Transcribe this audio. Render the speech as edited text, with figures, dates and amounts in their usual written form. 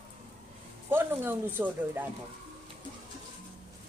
Ko honɗun e honɗun soodoyɗaa taw?